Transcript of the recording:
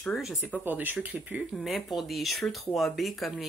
Je sais pas pour des cheveux crépus, mais pour des cheveux 3B comme les